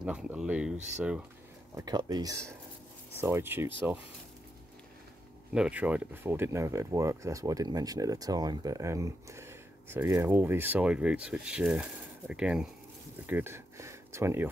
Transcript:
Nothing to lose, so I cut these side shoots off. Never tried it before, didn't know if it had worked, that's why I didn't mention it at the time. But so yeah, all these side roots, which again, a good 20 or